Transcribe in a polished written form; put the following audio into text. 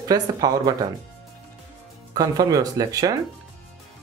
Press the power button. Confirm your selection.